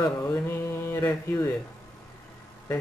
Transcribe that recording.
Oh, ini review ya.